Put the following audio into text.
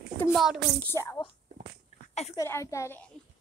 The modeling show. I forgot to add that in.